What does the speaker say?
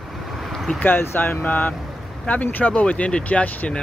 Because I'm having trouble with indigestion, and